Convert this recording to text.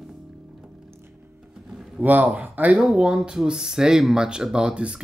Wow, I don't want to say much about this